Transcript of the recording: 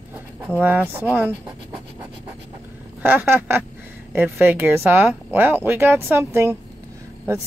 The last one. It figures, huh? Well, we got something. Let's